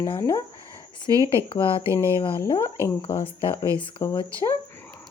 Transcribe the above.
Sweet ఎక్కువ తినేవాళ్ళు ఇంకాస్త వేసుకోవచ్చు.